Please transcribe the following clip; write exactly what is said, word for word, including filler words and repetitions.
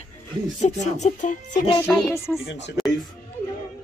Sit, Please sit down. Sit, sit, sit there by Christmas. You can sit. Wave.